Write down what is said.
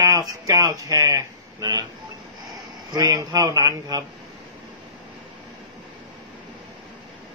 99 แชร์นะ เพียงเท่านั้นครับ